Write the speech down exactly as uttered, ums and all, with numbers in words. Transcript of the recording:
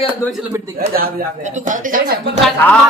दोनशेला भेटते. तू खाते. हा.